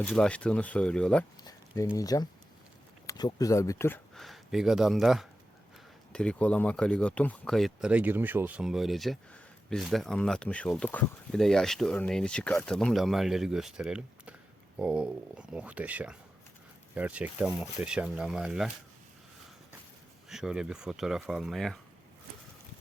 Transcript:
Acılaştığını söylüyorlar. Deneyeceğim. Çok güzel bir tür. Biga'dan da Tricholoma caligatum kayıtlara girmiş olsun böylece. Biz de anlatmış olduk. Bir de yaşlı örneğini çıkartalım. Lamelleri gösterelim. Oo, muhteşem. Gerçekten muhteşem lameller. Şöyle bir fotoğraf almaya.